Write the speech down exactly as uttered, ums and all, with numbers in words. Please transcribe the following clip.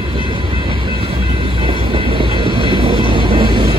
(no speech)